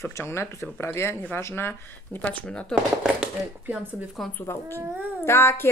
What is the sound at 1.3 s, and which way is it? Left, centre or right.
Speech, left.